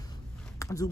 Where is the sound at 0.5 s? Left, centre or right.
Centre.